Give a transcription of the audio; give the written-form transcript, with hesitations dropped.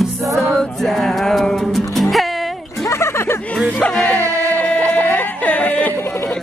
So down. Hey. Hey.